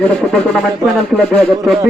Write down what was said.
Football tournament final খেলা 2024।